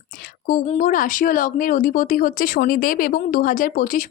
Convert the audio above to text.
কুম্ভ রাশি ও লগ্নের অধিপতি হচ্ছে শনিদেব এবং 2025।